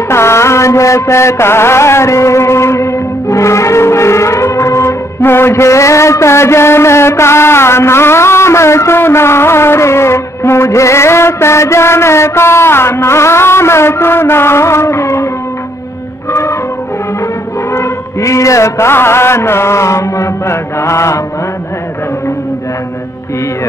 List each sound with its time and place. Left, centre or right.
0.1 s mantra: left
16.3 s music: left
17.7 s mantra: left